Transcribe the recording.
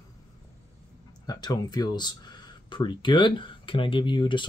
That tone feels pretty good. Can I give you just